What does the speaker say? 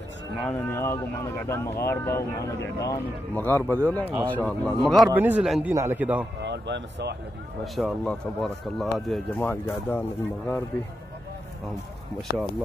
معانا نياق ومعانا قعدان مغاربة ومعانا قعدان. مغاربة دول ما شاء الله. المغاربة نزل عندنا على كده اهو. البهايم السواحله دي. ما شاء الله تبارك الله. هذه يا جماعة القعدان المغاربي اهم ما شاء الله.